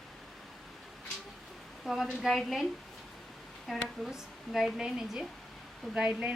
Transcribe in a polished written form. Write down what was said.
তো আমাদের guideline, camera close, guideline এই যে, তো গাইডলাইন।